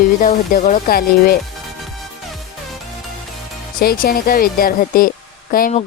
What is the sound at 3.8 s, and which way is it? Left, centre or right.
Speech, left.